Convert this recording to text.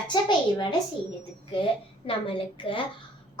பச்சை பயிர் வடை செய்கிறதுக்கு நம்மளுக்கு.